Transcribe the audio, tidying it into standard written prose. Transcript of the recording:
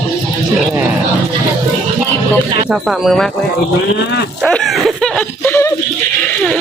ชอบฝ่ามือมากเลย มาก